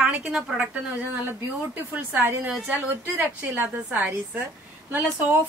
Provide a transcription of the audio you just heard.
കാണിക്കുന്ന പ്രൊഡക്റ്റ് എന്ന് വെച്ചാൽ നല്ല ബ്യൂട്ടിഫുൾ സാരി എന്ന് വെച്ചാൽ ഒരു രക്ഷയില്ലാത്ത സാരീസ്, നല്ല സോഫ്റ്റ്.